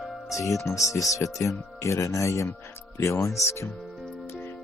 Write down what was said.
Згідно зі святим Іринеєм Ліонським.